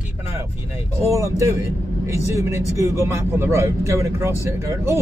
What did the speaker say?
Keep an eye out for your neighbours. All I'm doing is zooming into Google Map on the road, going across it and going, oh,